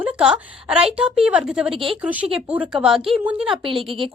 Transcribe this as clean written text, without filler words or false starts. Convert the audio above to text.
ಮೂಲಕ ರೈತಾಪಿ ವರ್ಗದವರಿಗೆ ಕೃಷಿಗೆ ಪೂರಕವಾಗಿ ಮುಂದಿನ ಪೀಳಿಗೆಗೆ.